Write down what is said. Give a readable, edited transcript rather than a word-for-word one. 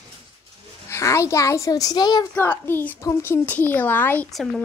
Hi guys, so today I've got these pumpkin tea lights. I'm